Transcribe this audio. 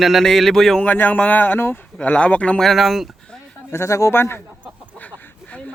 Nanilibo yung kanyang mga ano, kalawak ng mga ng nasasakupan.